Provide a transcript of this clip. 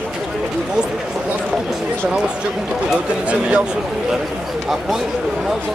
Ако.